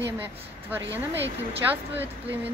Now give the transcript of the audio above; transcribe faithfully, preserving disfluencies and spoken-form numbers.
Тваринами, які участвують в племінному.